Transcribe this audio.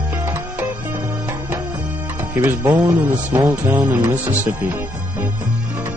He was born in a small town in Mississippi.